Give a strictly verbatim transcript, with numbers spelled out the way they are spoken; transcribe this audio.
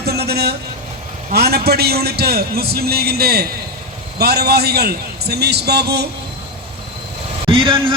നടത്തുന്നതിന് ആനപ്പടി യൂണിറ്റ് മുസ്ലിം ലീഗിന്റെ ഭാരവാഹികൾ സമീഷ് ബാബു, ബീരാൻ.